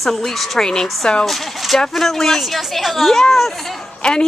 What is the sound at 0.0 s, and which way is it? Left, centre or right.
Speech, centre.